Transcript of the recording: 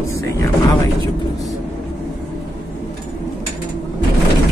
Se llamaba Ichucruz.